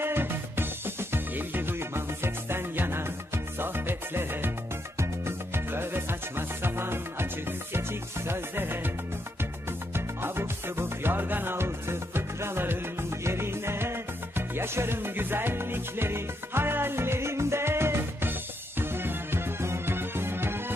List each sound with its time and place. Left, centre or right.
0.0 s music: right